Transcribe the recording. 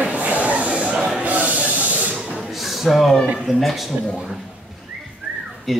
So the next award